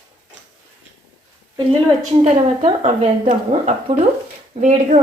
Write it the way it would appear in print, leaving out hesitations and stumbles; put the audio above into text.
పిల్లలు వచ్చిన తర్వాత అవి వేద్దాము, అప్పుడు వేడిగా.